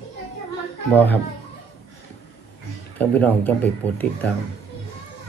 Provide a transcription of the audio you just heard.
บ่ครับ จั่งพี่น้องจั่งไปโปรดติดตาม